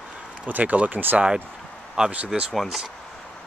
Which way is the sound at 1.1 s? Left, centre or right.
Centre.